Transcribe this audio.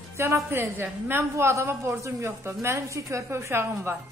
Cənab prezident, mən bu adama borcum yoxdur. Mənim iki körpə uşağım var.